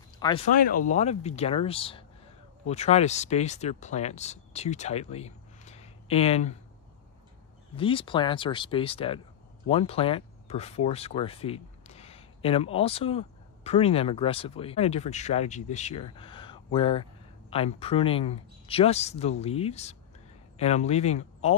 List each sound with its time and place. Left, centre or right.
0.2 s speech: centre
7.7 s speech: centre